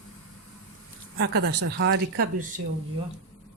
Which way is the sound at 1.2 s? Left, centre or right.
Right.